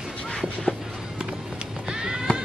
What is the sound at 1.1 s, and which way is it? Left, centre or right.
Music, centre.